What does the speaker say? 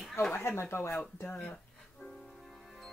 Oh, I had my bow out, duh.